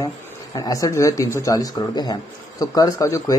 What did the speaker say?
And asset जो है 340 करोड़ के है। तो कर्ज का जो क्वेरी।